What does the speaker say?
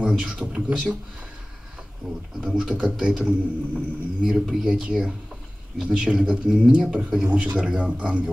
Ивановичу, что пригласил. Вот, потому что как-то это мероприятие изначально как-то мимо меня проходил, Лучезарный ангел.